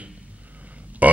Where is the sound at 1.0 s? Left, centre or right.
Right.